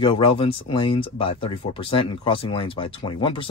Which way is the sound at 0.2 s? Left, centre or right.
Centre.